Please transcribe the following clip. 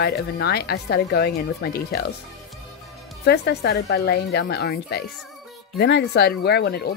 Overnight, I started going in with my details. First, I started by laying down my orange base. Then I decided where I wanted all